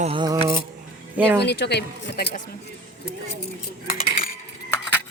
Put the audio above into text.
Oh. Yan oh. Mo ni kay matagas mo.